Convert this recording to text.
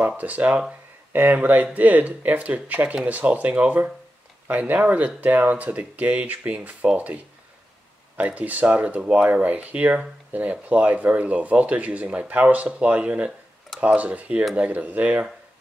Swap this out. And what I did after checking this whole thing over, I narrowed it down to the gauge being faulty. I desoldered the wire right here, then I applied very low voltage using my power supply unit, positive here, negative there.